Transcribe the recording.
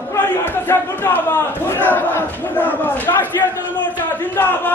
पुरानी हस्तक्षेप मुर्दाबाद, मुर्दाबाद, मुर्दाबाद। राष्ट्रीय जनमोर्चा जिंदाबाद।